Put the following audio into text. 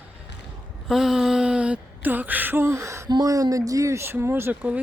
Так що маю надію, що може колись.